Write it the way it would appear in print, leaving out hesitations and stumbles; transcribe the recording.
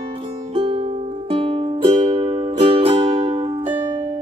(no speech)